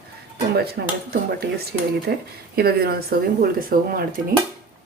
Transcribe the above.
ತುಂಬ ಚೆನ್ನಾಗಿದೆ, ತುಂಬ ಟೇಸ್ಟಿಯಾಗಿದೆ. ಇವಾಗ ಇದನ್ನೊಂದು ಸರ್ವಿಂಗ್ ಬೌಲ್ಗೆ ಸರ್ವ್ ಮಾಡ್ತೀನಿ.